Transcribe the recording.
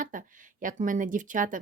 Як в мене дівчата.